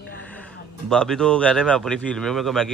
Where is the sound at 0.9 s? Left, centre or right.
Centre.